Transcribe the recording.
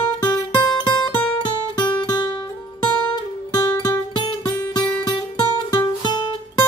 (no speech)